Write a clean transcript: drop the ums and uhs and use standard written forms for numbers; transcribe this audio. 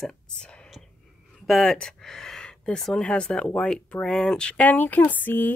But this one has that white branch, and you can see